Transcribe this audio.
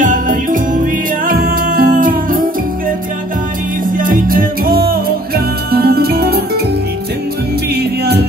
La lluvia que te acaricia y te moja, y tengo envidia.